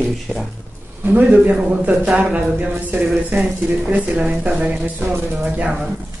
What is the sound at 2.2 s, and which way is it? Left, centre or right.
Speech, right.